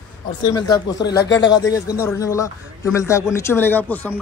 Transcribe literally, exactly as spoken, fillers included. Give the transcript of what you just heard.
और सेम मिलता है आपको sir leg guard लगा देगा इसके अंदर ओरिजिनल वाला जो मिलता है आपको। नीचे मिलेगा आपको।